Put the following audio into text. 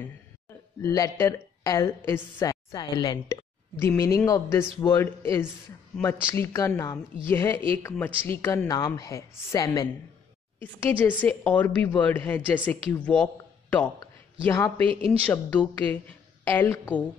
Letter L is silent. The meaning of this word is मछली का नाम। यह एक मछली का नाम है, सैमन। इसके जैसे और भी वर्ड हैं जैसे कि वॉक, टॉक। यहाँ पे इन शब्दों के एल को।